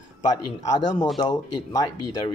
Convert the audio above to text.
But in other model, it might be the